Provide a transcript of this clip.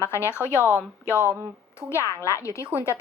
มาครั้งนี้เขายอมทุกอย่างละอยู่ที่คุณจะ